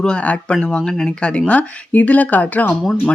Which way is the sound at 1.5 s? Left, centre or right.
Left.